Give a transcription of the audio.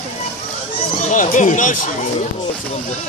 A, byl další.